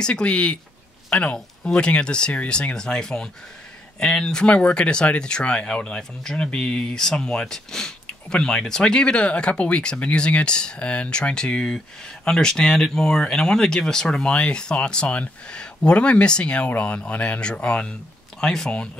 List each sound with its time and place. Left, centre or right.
0.0 s speech: left
18.4 s speech: centre